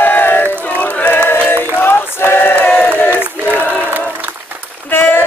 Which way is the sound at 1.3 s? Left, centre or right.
Left.